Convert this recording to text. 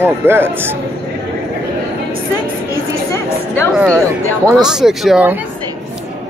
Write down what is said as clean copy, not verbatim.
More bets. 6, easy 6. No field. Down Point of 6, y'all.